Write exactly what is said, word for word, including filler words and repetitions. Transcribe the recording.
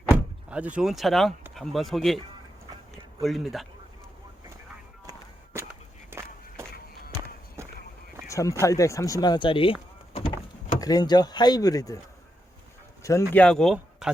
아주 좋은 차량 한번 소개 올립니다. 천팔백삼십만 원짜리 그랜저 하이브리드, 전기하고.